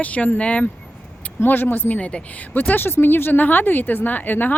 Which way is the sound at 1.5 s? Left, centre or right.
Left.